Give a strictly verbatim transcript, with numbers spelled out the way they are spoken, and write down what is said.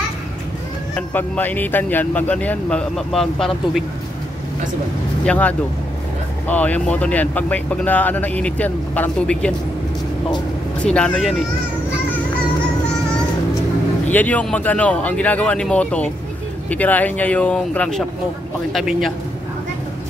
Pag mainitan yan, mag ano yan, mag, mag, mag parang tubig. Asa ba? Yang hado. Oh, yung moto niyan. Pag may pag na ano na init yan, parang tubig yan. Oh, kasi nano yan eh. Yan yung mag ano, ang ginagawa ni Moto, titirahin niya yung crankshaft mo, pakintabin niya.